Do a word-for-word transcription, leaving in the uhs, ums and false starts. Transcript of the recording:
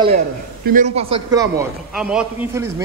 Galera, primeiro vamos passar aqui pela moto. A moto, infelizmente,